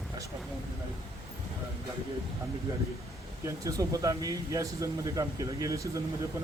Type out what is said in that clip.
अशफाक मोमीन आहेत, गाडगे, अमित गाडगे यांच्यासोबत आम्ही या सीझनमध्ये काम केलं. गेल्या सीझनमध्ये पण.